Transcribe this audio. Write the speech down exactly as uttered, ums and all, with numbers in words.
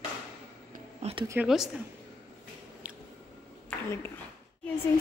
O Arthur que ia gostar. Legal. E a gente